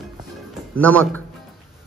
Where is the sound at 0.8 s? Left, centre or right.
Centre.